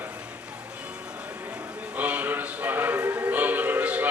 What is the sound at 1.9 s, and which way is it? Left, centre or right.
Music, right.